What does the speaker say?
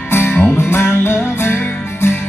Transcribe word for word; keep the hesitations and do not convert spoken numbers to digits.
Holding my lover.